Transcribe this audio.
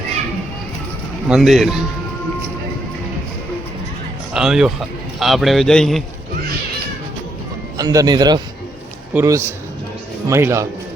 મંદિર. આમ જો, આપણે હવે જઈએ અંદરની તરફ, પુરુષ મહિલા.